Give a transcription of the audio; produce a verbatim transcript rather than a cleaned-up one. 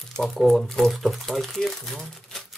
Упакован просто в пакет, но